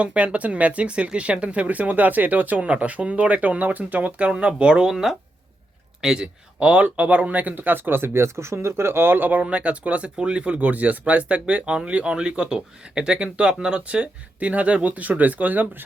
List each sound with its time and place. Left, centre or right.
0.0 s a man's voice: right
6.6 s speech: right
8.5 s speech: right